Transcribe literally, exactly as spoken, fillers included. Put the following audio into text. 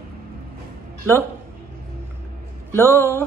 Lo? Lo?